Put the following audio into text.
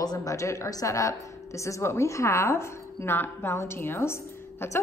And budget are set up. This is what we have, not Valentino's. That's